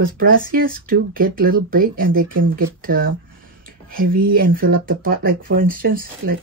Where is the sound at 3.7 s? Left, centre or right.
Right.